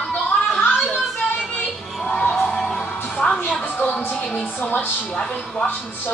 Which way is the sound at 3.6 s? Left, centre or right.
Left.